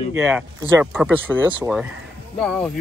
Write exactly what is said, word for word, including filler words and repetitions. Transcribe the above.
Yeah. Is there a purpose for this or? No.